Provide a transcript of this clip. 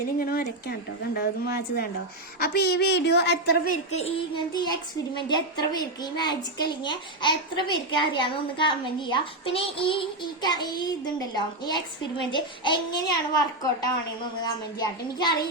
ഇങ്ങനെ വരയ്ക്കാം കേട്ടോ. കണ്ടോ, ഇത് മാച്ചത് കണ്ടോ. അപ്പൊ ഈ വീഡിയോ എത്ര പേർക്ക് ഈ ഇങ്ങനത്തെ ഈ എക്സ്പെരിമെന്റ് എത്ര പേർക്ക് ഈ മാജിക് അല്ലെങ്കിൽ എത്ര പേർക്ക് അറിയാമെന്ന് ഒന്ന് കമന്റ് ചെയ്യുക. പിന്നെ ഈ ഈ ഈ ഇതുണ്ടല്ലോ, ഈ എക്സ്പെരിമെന്റ് എങ്ങനെയാണ് വർക്കൗട്ട് ആവണേന്ന് ഒന്ന് കമന്റ് ചെയ്യാം. എനിക്കറിയില്ല.